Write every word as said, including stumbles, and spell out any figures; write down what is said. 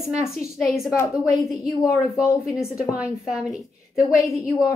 Message today is about the way that you are evolving as a divine feminine, the way that you are.